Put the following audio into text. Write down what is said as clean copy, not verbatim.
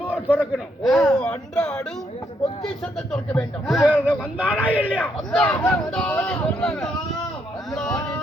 திறக்கணும். ஓ, அன்றாடும் பொக்கிஷத்தை திறக்க வேண்டும். வந்தானா இல்லையா? வந்தா, வந்தா, வந்தா, வந்தா.